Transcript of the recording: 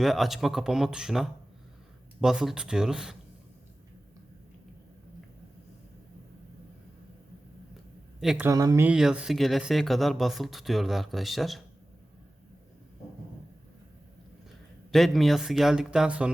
Ve açma kapama tuşuna basılı tutuyoruz. Ekrana Mi yazısı gelesiye kadar basılı tutuyoruz arkadaşlar. Redmi yazısı geldikten sonra.